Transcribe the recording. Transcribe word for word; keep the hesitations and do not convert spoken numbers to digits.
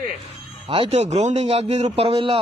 ಆಯ್ತು, ಗ್ರೌಂಡಿಂಗ್ ಆಗದಿದ್ರು ಪರವಾಗಿಲ್ಲ.